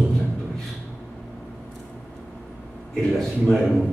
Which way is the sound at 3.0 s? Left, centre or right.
Centre.